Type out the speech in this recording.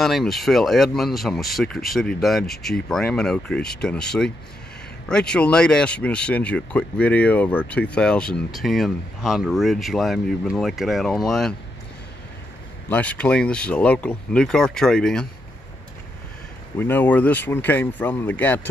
My name is Phil Edmonds. I'm with Secret City Dodge Jeep Ram in Oak Ridge, Tennessee. Rachel Nate asked me to send you a quick video of our 2010 Honda Ridgeline you've been looking at online. Nice and clean. This is a local new car trade-in. We know where this one came from. The guy